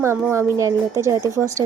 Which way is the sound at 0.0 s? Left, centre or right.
Centre.